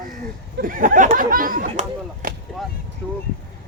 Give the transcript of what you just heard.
One, two.